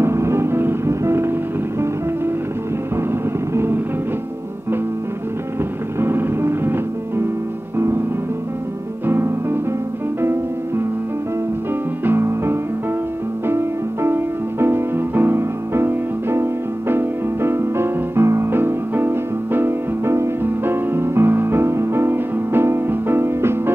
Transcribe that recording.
(no speech)